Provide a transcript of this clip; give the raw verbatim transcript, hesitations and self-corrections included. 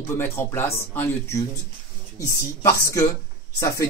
On peut mettre en place un lieu de culte ici parce que ça fait